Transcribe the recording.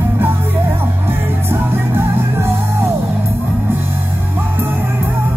Oh yeah, ain't talking about love.